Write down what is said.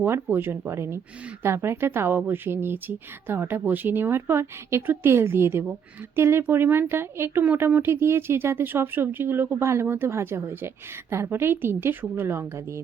ধোয়ার প্রয়োজন পড়েনি। তারপর একটা তাওয়া বসিয়ে নিয়েছি। তাওয়াটা বসিয়ে নেওয়ার পর একটু তেল দিয়ে দেবো। তেলের পরিমাণটা একটু মোটামুটি দিয়েছি যাতে সব সবজিগুলো খুব ভালো মতো ভাজা হয়ে যায়। তারপরে এই তিনটে শুকনো লঙ্কা দিয়ে।